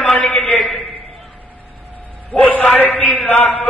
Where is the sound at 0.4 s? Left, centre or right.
Left.